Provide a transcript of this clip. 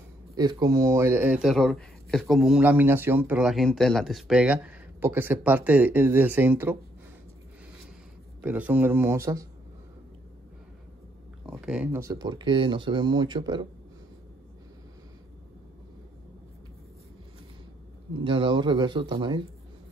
Es como el terror, es como una laminación, pero la gente la despega porque se parte del centro. Pero son hermosas. Ok, no sé por qué, no se ve mucho, pero ya al lado reverso están ahí.